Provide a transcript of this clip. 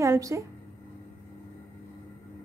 Help से।